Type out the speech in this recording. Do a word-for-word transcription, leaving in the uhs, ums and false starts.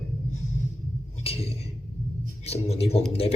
โอเค ซึ่งวันนี้ผมได้ไป